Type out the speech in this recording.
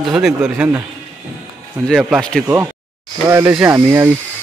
जस्तो देख्दो रहेछ नि त, हुन्छ यो प्लास्टिक हो। र अहिले चाहिँ हामी यहाँ।